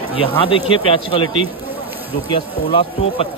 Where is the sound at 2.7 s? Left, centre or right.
Centre.